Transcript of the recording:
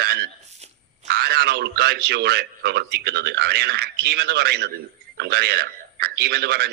ആരാണോ ഉൾക്കാഴ്ചയോടെ പ്രവർത്തിക്കുന്നത് അവനെയാണ് ഹക്കീം എന്ന് പറയുന്നത്. നമുക്കറിയാലോ, ഹക്കീം എന്ന് പറഞ്ഞാൽ.